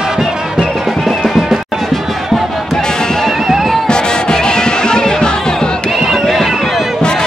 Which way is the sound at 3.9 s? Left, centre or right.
Left.